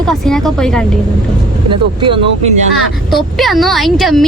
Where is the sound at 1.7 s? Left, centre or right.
Centre.